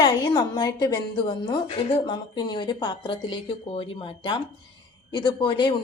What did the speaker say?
നന്നായിട്ട് വെന്ത് വന്നു. ഇത് നമുക്കിനി ഒരു പാത്രത്തിലേക്ക് കോരി മാറ്റാം. ഇതുപോലെ.